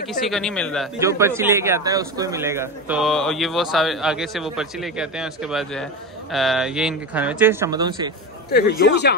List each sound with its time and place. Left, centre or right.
0.2 s a man's voice: centre
0.9 s a man's voice: centre
8.5 s speech: left